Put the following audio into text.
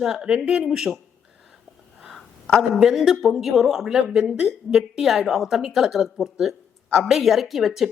2 நிமிஷம் அது வெந்து பொங்கி வரும். அப்படின்னா வெந்து கெட்டி ஆகிடும். அவங்க தண்ணி கலக்கிறத பொறுத்து. அப்படியே இறக்கி வச்சுட்டு.